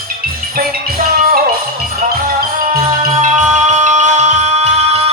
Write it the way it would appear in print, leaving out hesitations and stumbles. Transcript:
สิ้นเจ้าขา